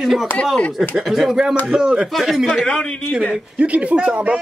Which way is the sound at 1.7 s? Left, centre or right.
Centre.